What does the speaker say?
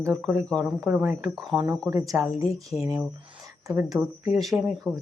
সুন্দর করে গরম করে, মানে একটু ঘন করে জাল দিয়ে খেয়ে নেব। তবে দুধ প্রিয়সী আমি খুব।